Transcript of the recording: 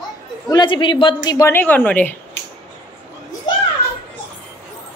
उसलाई चाहिँ फेरि बत्ती बन्दै गर्नु अरे।